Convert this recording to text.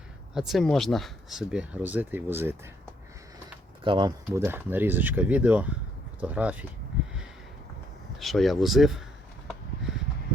А цим можна собі грузити і возити. Така вам буде нарізочка відео, фотографій, що я возив.